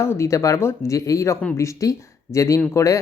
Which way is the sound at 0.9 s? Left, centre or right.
Left.